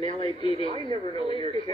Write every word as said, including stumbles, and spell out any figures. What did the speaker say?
L A P D. I never know when you're kidding.